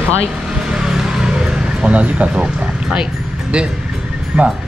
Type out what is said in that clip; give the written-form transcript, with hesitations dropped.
はい。同じかどうか。はい。で、まあ。